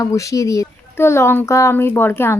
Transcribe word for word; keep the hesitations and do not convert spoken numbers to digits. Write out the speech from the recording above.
বসিয়ে দিয়ে তো লঙ্কা আমি বরকে।